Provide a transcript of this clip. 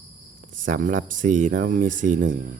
สำหรับ 4 นะครับมี 41